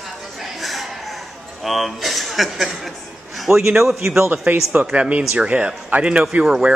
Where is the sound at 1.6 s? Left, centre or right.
Centre.